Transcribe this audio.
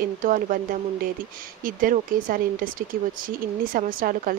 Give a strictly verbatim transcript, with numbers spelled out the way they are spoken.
ఎంతో అనుబంధం ఉండేది. ఇద్దరు ఒకేసారి ఇండస్ట్రీకి వచ్చి ఇన్ని సంవత్సరాలు కలిసి.